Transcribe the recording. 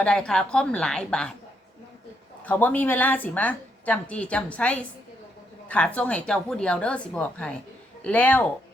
ได้ค่าคอมหลายบาท เขาบ่มีเวลาสิมาจ้ำจี้จ้ำไช ถ้าส่งให้เจ้าผู้เดียวเด้อสิบอกให้ แล้ว